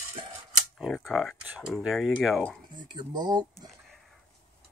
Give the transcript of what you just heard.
You're cocked. And there you go. Take your bolt.